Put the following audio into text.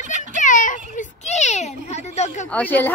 كيف مسكين هذا دوق. أو شيل.